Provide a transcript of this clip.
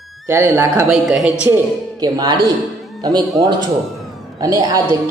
ત્યારે લાખાભાઈ કહે છે કે માડી, તમે કોણ છો અને આ જગ્યા